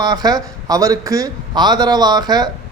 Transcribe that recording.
அவருக்கு ஆதரவாக.